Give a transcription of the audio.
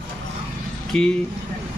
की.